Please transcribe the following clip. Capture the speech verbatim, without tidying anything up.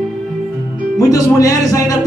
Muitas mulheres ainda